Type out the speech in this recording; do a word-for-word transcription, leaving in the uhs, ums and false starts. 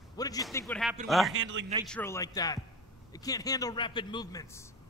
What did you think would happen when Ah. you're handling nitro like that? It can't handle rapid movements.